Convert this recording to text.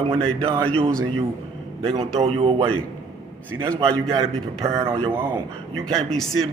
When they done using you, they gonna throw you away. See, that's why you gotta be prepared on your own. You can't be sitting.